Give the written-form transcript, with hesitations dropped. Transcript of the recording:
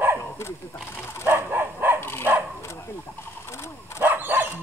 这个是大，这个更大。